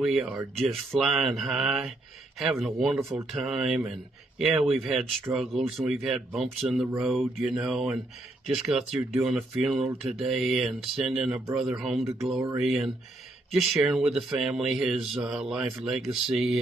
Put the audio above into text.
We are just flying high, having a wonderful time. And yeah, we've had struggles and we've had bumps in the road, you know, and just got through doing a funeral today and sending a brother home to glory and just sharing with the family his life legacy.